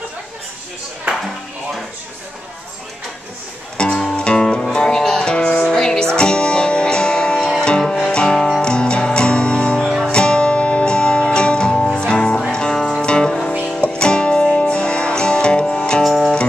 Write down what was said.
We're gonna do some Pink Floyd for you here.